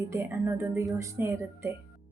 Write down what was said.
ಇದೆ ಅನ್ನೋದೊಂದು ಯೋಚನೆ ಇರುತ್ತೆ.